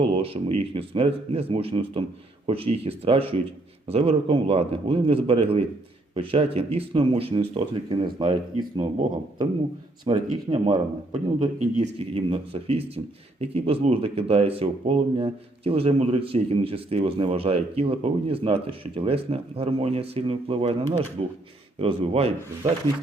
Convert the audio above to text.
Оголошуємо їхню смерть не з мучеництвом, хоч їх і страчують за вироком влади. Вони не зберегли печаті істинного мучеництва, оскільки не знають істинного Бога, тому смерть їхня марна. Подібно до індійських гімнософістів, які безглуздо кидаються у полум'я, ті лише мудреці, які нечестиво зневажають тіло, повинні знати, що тілесна гармонія сильно впливає на наш дух і розвиває здатність.